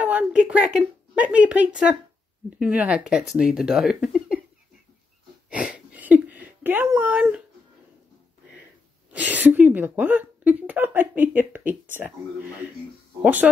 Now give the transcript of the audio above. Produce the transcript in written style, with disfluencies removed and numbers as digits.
On, get cracking. Make me a pizza. You know how cats need the dough. Go on. She's looking at me like, what? Go make me a pizza. What's